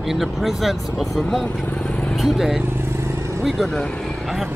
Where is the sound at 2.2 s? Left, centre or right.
Centre.